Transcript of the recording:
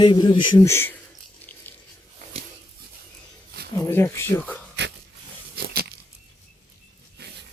Bile düşürmüş. Yapacak bir şey yok.